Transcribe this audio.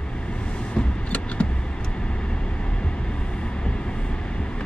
(no speech)